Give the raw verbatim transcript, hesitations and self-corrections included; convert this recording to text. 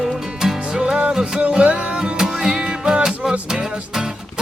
Зелену, зелену і безвозмездно.